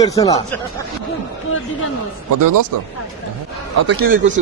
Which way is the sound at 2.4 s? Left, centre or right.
Right.